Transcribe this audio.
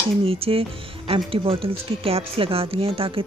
के नीचे empty bottles की कैप्स लगा दिए हैं ताकि।